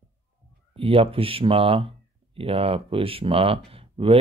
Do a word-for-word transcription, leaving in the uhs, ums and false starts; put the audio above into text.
yapışma, yapışma ve